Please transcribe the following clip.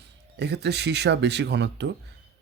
এক্ষেত্রে সীসা বেশি ঘনত্ব।